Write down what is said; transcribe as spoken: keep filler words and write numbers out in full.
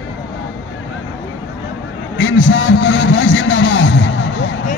इंसाफ करो भाई, जिंदाबाद।